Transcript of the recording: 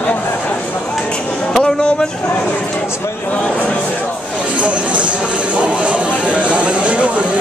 Hello, Norman.